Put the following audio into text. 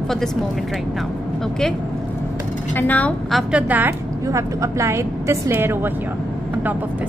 For this moment right now. Okay, and now after that you have to apply this layer over here on top of this.